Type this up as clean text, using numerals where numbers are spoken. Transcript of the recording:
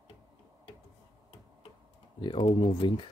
They all moving.